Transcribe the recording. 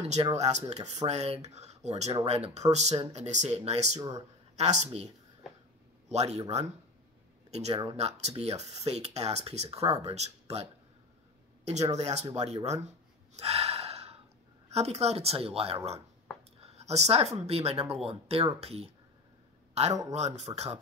In general, ask me like a friend or a general random person, and they say it nicer, or ask me, why do you run? In general, not to be a fake ass piece of garbage, but in general, they ask me, why do you run? I'll be glad to tell you why I run. Aside from being my number one therapy, I don't run for competition.